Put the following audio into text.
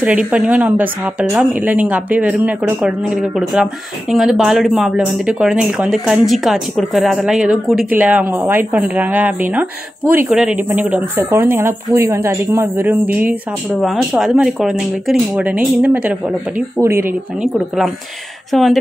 Ready பண்ணியும் நம்ம சாப்பிட்லாம். இல்லை நீங்கள் அப்படியே வெறுமனே கூட குழந்தைங்களுக்கு கொடுக்கலாம். நீங்கள் வந்து பாலோடி மாவில் வந்துட்டு குழந்தைங்களுக்கு வந்து கஞ்சி காய்ச்சி கொடுக்குறது அதெல்லாம் எதுவும் குடிக்கல, அவங்க அவாய்ட் பண்ணுறாங்க அப்படின்னா பூரி கூட ரெடி பண்ணி கொடுக்கலாம். ஸோ குழந்தைங்களாம் பூரி வந்து அதிகமாக விரும்பி சாப்பிடுவாங்க. ஸோ அது மாதிரி குழந்தைங்களுக்கு நீங்கள் உடனே இந்த மெத்தடை ஃபாலோ பண்ணி பூரி ரெடி பண்ணி கொடுக்கலாம். ஸோ வந்து.